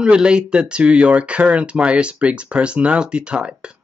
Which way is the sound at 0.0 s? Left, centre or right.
Centre.